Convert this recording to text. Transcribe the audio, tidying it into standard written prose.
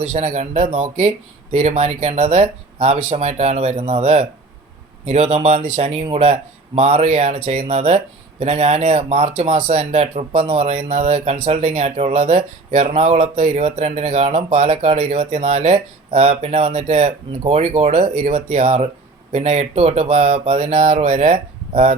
ജ്യോതിഷനെ കണ്ട് നോക്കി തീരുമാനിക്കേണ്ടത് ആവശ്യമായിട്ടാണ് വരുന്നത്. 29-ാം തീയതി ശനിയും കൂടെ മാറുകയാണ് ചെയ്യുന്നത്. പിന്നെ ഞാൻ മാർച്ച് മാസം എന്റെ ട്രിപ്പെന്ന് പറയുന്നത് കൺസൾട്ടിങ് ആയിട്ടുള്ളത് എറണാകുളത്ത് 22-ന് കാണും, പാലക്കാട് 24, പിന്നെ വന്നിട്ട് കോഴിക്കോട് 26, പിന്നെ 8 തൊട്ട് 16 വരെ.